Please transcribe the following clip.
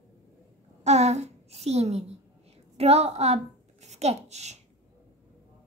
A scenery. Draw a sketch.